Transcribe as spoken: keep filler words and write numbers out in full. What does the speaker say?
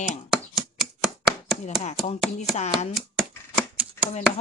ง นี่แหละค่ะ ของกินอีสาน บ่แม่นว่า